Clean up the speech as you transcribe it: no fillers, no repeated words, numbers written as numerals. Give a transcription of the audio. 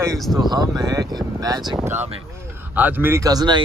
तो हम हैं इमेजिका में। आज मेरी कजन आई।